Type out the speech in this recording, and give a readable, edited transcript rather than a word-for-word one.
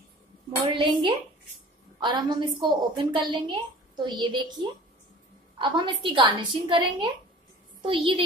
मोड़ लेंगे और अब हम इसको ओपन कर लेंगे। तो ये देखिए, अब हम इसकी गार्निशिंग करेंगे। तो ये।